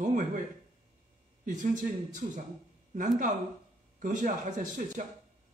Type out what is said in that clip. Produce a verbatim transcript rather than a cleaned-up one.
农委会李春庆处长，难道阁下还在睡觉？